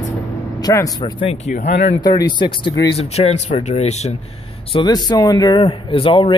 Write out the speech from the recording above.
Transfer, thank you. 136 degrees of transfer duration. So this cylinder is already